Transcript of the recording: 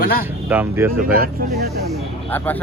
দাম দিয়েছে ভাইয়া। আর।